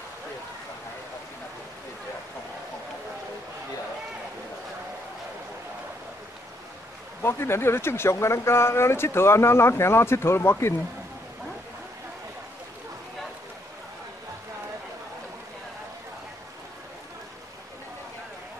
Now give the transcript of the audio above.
无要紧啊，你咧正常啊，咱敢咱咧𨑨迌啊，哪哪行哪𨑨迌，无要紧。